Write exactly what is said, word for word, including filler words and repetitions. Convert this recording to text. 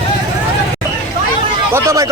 কত ভাই?